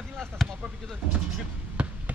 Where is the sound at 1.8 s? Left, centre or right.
Right.